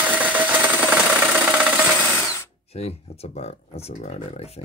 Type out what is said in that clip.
See, that's about it, I think.